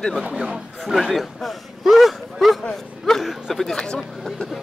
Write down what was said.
Ma couille, hein. Full HD. Hein. Ça fait des frissons.